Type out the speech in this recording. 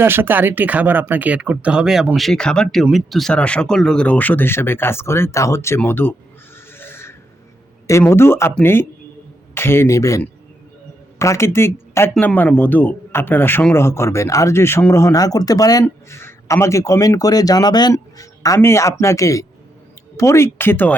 তার সাথে আরেকটি খাবার আপনাকে অ্যাড করতে হবে এবং সেই খাবারটিও মৃত্যু ছাড়া সকল রোগের ঔষধ হিসেবে কাজ করে, তা হচ্ছে মধু। এই মধু আপনি খেয়ে নেবেন। প্রাকৃতিক এক নম্বর মধু আপনারা সংগ্রহ করবেন। আর যদি সংগ্রহ না করতে পারেন, আমাকে কমেন্ট করে জানাবেন, আমি আপনাকে পরীক্ষিত।